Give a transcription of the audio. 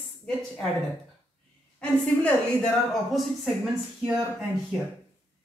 Get added up. And similarly, there are opposite segments here and here.